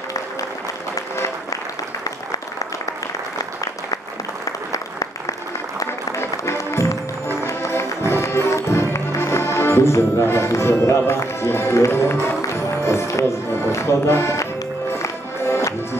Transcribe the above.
Duże brawa, duże brawa, dziękujemy. Ostrożnie po schodach.